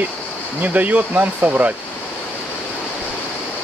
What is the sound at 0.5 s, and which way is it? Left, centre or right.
Speech, right.